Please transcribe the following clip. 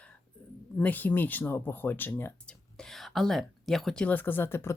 Не хімічного походження. Але я хотіла сказати про